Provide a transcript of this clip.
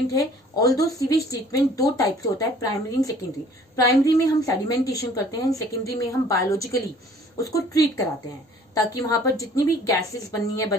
है। Although sewage treatment दो type से होता है, primary and secondary. Primary में हम सेडिमेंटेशन करते हैं, सेकेंडरी में हम बायोलॉजिकली उसको ट्रीट कराते हैं ताकि वहां पर जितनी भी गैसेस बननी है।